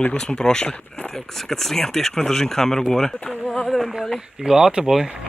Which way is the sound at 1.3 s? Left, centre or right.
Centre.